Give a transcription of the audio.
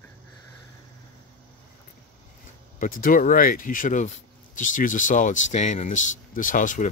But to do it right, he should have just used a solid stain, and this house would have